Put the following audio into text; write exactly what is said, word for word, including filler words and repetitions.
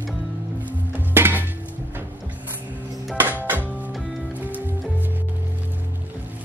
(no speech)